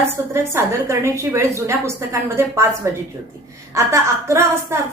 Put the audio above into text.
अंदाजपत्रक सादर करण्याची वेळ जुन्या पुस्तकांमध्ये 5 वाजेची होती, आता 11 वाजता.